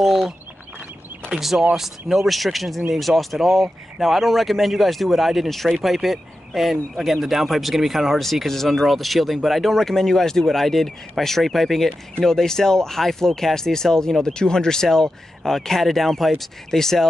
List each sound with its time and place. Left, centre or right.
0.0 s speech: centre
1.8 s speech: centre
12.2 s speech: centre